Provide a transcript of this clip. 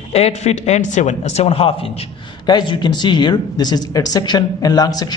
8 feet and 7.5 inch. Guys, you can see here, this is its section and long section.